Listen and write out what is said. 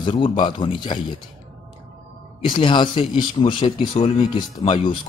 ज़रूर बात होनी चाहिए थी। इस लिहाज से इश्क मुर्शिद की 16वीं किस्त मायूस।